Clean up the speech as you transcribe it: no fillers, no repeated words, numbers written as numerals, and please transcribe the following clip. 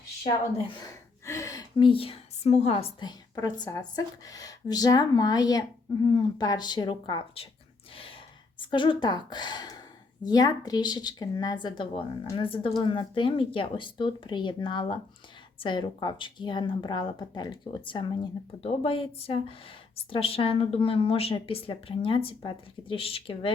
Ще один мій смугастий процесик вже має перший рукавчик. Скажу так, я трішечки не задоволена. Не задоволена тим, як я ось тут приєднала цей рукавчик. Я набрала петельки, оце мені не подобається страшенно. Думаю, може, після прання ці петельки трішечки.